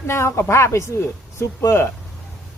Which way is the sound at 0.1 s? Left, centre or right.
Left.